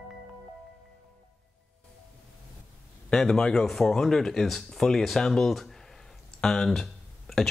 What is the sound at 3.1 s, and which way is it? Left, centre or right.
Speech, centre.